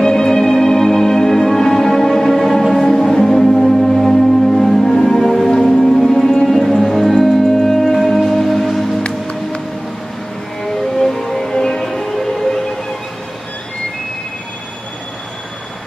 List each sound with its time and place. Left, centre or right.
0.0 s music: left; by 8.8 s centre
11.0 s music: centre